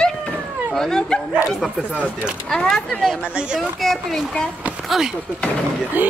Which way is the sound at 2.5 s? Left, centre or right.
Centre.